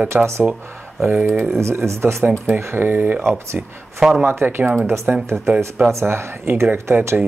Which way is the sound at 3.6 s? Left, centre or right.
Centre.